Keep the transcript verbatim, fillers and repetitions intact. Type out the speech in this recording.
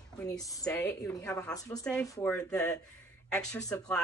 When you stay, when you have a hospital stay, for the extra supply.